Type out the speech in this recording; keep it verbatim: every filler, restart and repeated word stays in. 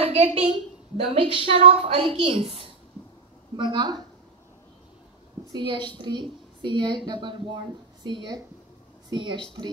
Getting the mixture of alkenes. बघा, C H three C H double bond C H C H three.